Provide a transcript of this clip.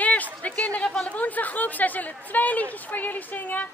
Eerst de kinderen van de woensdaggroep. Zij zullen twee liedjes voor jullie zingen.